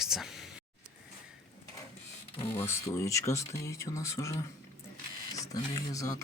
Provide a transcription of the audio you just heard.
Нова стоечка стоїть у нас уже. Стабілізатор.